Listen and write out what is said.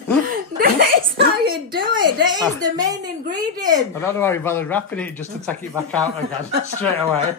That is how you do it. That is the main ingredient. I don't know why you bothered wrapping it just to take it back out again straight away.